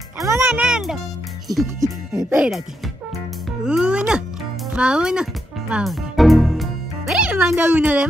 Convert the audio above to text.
Estamos ganando. Espérate. Uno, más uno, más uno. Pero me manda uno de